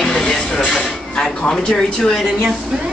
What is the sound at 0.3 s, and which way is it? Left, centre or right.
Music, centre.